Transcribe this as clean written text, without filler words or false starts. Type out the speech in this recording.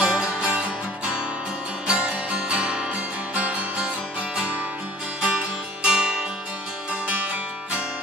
(no speech)